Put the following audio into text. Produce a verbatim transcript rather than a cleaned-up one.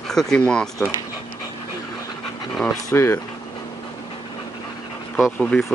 Cookie Monster. I see it. Pups will be for.